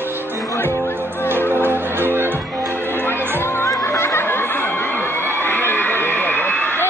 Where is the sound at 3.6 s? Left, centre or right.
Left.